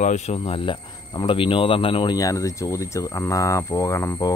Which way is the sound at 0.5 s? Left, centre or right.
Left.